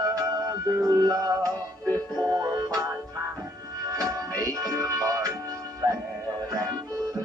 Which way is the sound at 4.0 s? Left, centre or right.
Right.